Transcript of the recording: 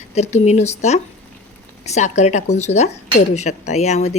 तर तुम्ही नुसता साखर टाकूनसुद्धा करू शकता. यामध्ये.